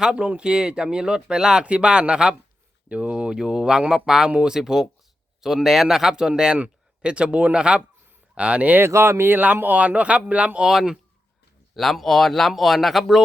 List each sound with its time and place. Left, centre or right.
0.0 s speech: right
4.3 s speech: right
4.5 s speech: centre; by 8.8 s right
8.8 s speech: right
9.6 s speech: right
10.7 s speech: centre